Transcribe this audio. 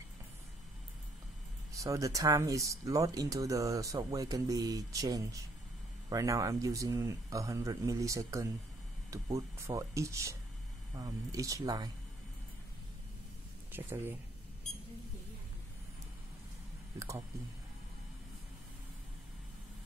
So the time is loaded into the software can be changed. Right now I'm using 100 milliseconds to put for each line. Check again. Recording.